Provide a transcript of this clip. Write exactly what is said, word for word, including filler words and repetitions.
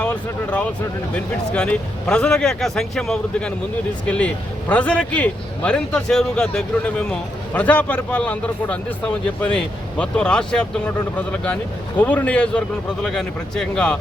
కావాల్సినటువంటి రావాల్సినటువంటి బెనిఫిట్స్ కానీ, ప్రజల యొక్క సంక్షేమ అభివృద్ధి కానీ ముందుకు తీసుకెళ్లి ప్రజలకి మరింత చేరువుగా దగ్గరుండి మేము ప్రజా పరిపాలన అందరూ కూడా అందిస్తామని చెప్పని మొత్తం రాష్ట్ర వ్యాప్తంగా ఉన్నటువంటి ప్రజలకు కానీ, కొవ్వూరు నియోజకవర్గంలో ప్రజలకు కానీ ప్రత్యేకంగా.